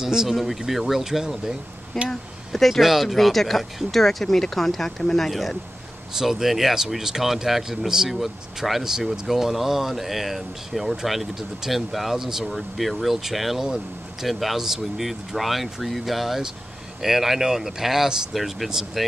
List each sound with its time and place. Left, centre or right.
0.0 s speech: centre
2.0 s speech: centre
6.1 s speech: centre